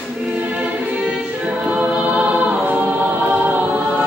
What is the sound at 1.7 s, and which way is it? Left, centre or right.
Choir, right.